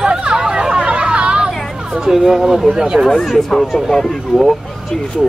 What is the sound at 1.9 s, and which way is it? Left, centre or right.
Speech, centre.